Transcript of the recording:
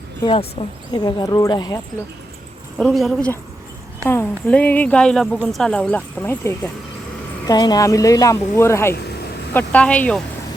हे असं, हे बघा, रोड आहे आपलं. रुक जा, रुक जा. हां, लय गाईला बघून चालावं लागतं, माहिती आहे का? काही नाही, आम्ही लय लांब वर आहे, कट्टा आहे यो.